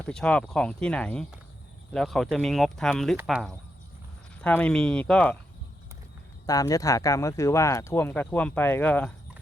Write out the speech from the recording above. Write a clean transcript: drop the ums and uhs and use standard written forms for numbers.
ผิดชอบของที่ไหน แล้วเขาจะมีงบทำหรือเปล่า ถ้าไม่มีก็ตามยถากรรมก็คือว่าท่วมก็ท่วมไปก็